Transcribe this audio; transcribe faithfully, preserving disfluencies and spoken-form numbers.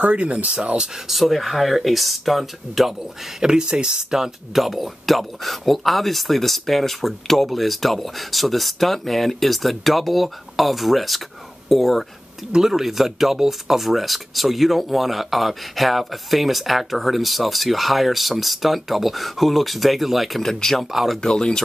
Hurting themselves, so they hire a stunt double. Everybody say stunt double, double. Well, obviously the Spanish word doble is double. So the stuntman is the double of risk, or literally the double of risk. So you don't want to uh, have a famous actor hurt himself, so you hire some stunt double who looks vaguely like him to jump out of buildings.